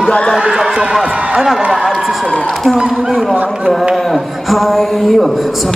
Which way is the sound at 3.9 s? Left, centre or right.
Centre.